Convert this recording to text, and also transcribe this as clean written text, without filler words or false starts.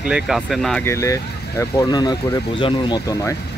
কাছে না গেলে বর্ণনা করে বোঝানোর মতো নয়।